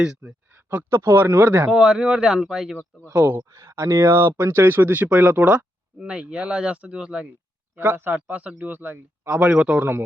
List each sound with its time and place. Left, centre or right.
0.2 s a sound: right
0.9 s speech: right
1.7 s speech: centre
3.1 s speech: right; by 7.3 s centre
7.8 s speech: right